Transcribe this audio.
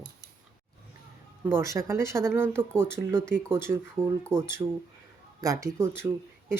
বর্ষাকালে সাধারণত কচুরলতি, কচুর ফুল, কচু, গাটি কচু।